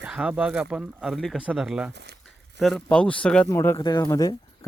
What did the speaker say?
हा बाग आपण अर्ली कसा धरला, तर पाऊस सगळ्यात मोठा त्याच्यामध्ये.